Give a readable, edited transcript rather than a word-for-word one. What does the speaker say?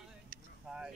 Hi.